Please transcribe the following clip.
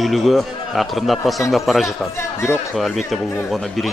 Акырындап басаңдап бара жатат. Бирок, албетте, бул болгону.